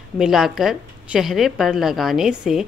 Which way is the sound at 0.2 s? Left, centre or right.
Centre.